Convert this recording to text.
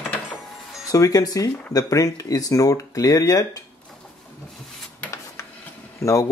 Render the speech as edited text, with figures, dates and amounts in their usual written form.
So we can see the print is not clear yet. Now